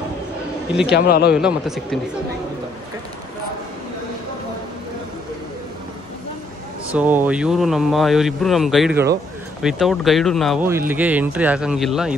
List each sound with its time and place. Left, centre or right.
0.8 s a man's voice: left
1.3 s speech: centre
6.9 s speech: centre